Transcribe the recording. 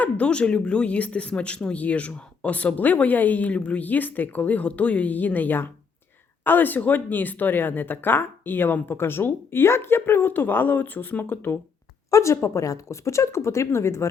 Дуже люблю їсти смачну їжу. Особливо я її люблю їсти, коли готую її не я. Але сьогодні історія не така, і я вам покажу, як я приготувала оцю смакоту. Отже, по порядку. Спочатку потрібно відварити.